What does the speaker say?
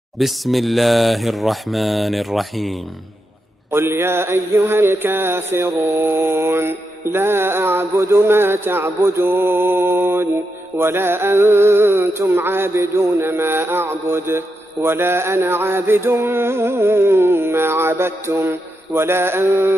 بسم الله الرحمن الرحيم. قل يا أيها الكافرون لا أعبد ما تعبدون ولا أنتم عابدون ما أعبد ولا أنا عابد ما عبدتم ولا.